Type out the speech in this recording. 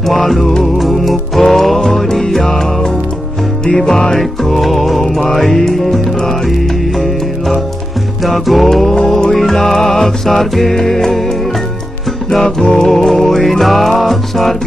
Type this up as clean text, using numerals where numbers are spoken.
Malungu ko diau di baiko maila ila dagoinak sarge, dagoinak sarge.